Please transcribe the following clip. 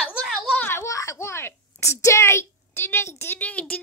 What? Today.